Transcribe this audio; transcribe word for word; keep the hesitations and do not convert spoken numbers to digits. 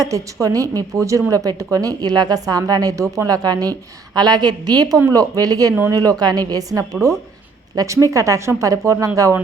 తెచ్చుకొని మీ పూజ రూమ్లో పెట్టుకొని ఇలాగ సాంబ్రాణి ధూపంలో కానీ అలాగే దీపంలో వెలిగే నూనెలో కానీ వేసినప్పుడు లక్ష్మీ కటాక్షం పరిపూర్ణంగా.